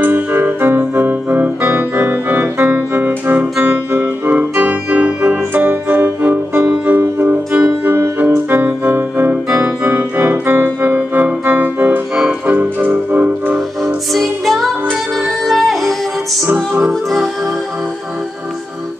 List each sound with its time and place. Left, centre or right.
0.0 s music: right
4.0 s keyboard: right
7.0 s music: right
14.1 s music: centre